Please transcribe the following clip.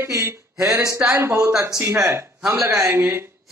की hair style बहुत अच्छी है, हम लगाएंगे।